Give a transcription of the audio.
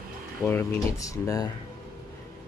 4 minutes na.